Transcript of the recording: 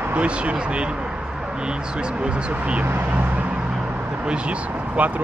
Dois tiros nele e em sua esposa Sofia. Depois disso, 4